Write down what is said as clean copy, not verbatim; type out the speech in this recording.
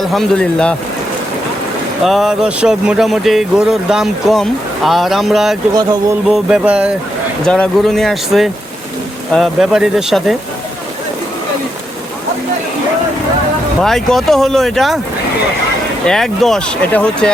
আলহামদুলিল্লাহ। দর্শক, মোটামুটি গরুর দাম কম। আর আমরা একটু কথা বলবো ব্যাপার যারা গরু নিয়ে আসছে ব্যাপারীদের সাথে। ভাই, কত হলো এটা? 1.10। এটা হচ্ছে।